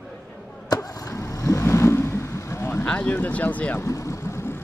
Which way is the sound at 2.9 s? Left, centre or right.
Centre.